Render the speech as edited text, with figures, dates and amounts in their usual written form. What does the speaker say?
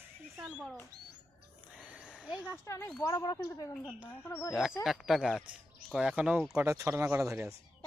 বিশাল বড়। এই গাছটা অনেক বড় বড় কিন্তু বেগুন ধরলো, এখনো ধরে আছে। একটা গাছ এখনো কটা ছটা না কটা ধরে আছে।